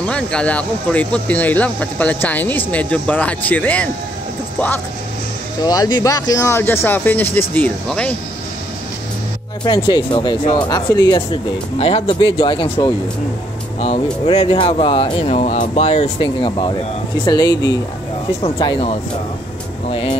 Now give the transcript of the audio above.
Naman, kala ko kuripot, Pinoy lang, pati pala Chinese, medyo barachi rin. What the fuck? So I'll be back, I'll just finish this deal, okay? My friend Chase, okay, so actually yesterday, I have the video, I can show you. We already have buyers thinking about it. She's a lady, she's from China also. Okay,